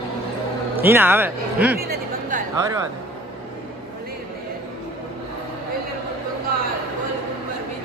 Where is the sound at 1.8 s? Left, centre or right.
Right.